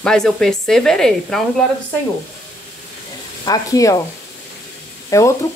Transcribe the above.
Mas eu perseverei, pra honra e glória do Senhor. Aqui, ó. É outro